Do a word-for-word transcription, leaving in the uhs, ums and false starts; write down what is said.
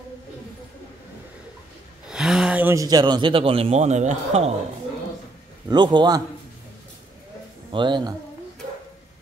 Ay, un chicharroncito con limones, ¿ve? Oh, lujo va. Bueno.